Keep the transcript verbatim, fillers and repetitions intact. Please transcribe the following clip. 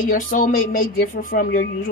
Your soulmate may differ from your usual.